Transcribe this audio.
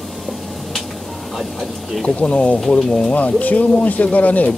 ここのホルモンは注文してからね。